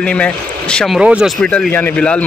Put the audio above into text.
में शमरोज़ हॉस्पिटल यानी बिलाल।